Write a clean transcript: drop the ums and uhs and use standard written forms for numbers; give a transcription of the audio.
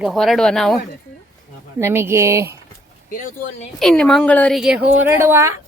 ಈಗ ಹೊರಡುವ ನಾವು. ನಮಗೆ ಇನ್ನು ಮಂಗಳೂರಿಗೆ ಹೊರಡುವ.